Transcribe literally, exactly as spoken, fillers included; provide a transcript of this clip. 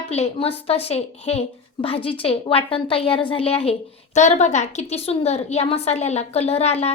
आपले मस्त असे हे भाजीचे वाटण तयार झाले आहे. तर बघा किती सुंदर या मसाल्याला कलर आला.